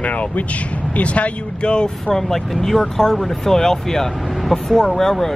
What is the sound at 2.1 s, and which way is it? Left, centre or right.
Speech, centre.